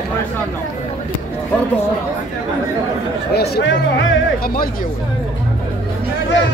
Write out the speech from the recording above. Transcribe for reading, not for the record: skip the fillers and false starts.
Pardon.